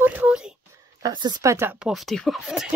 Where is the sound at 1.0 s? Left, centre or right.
Centre.